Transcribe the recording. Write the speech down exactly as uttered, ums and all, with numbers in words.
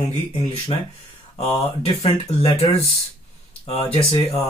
होंगी इंग्लिश में, different letters, जैसे।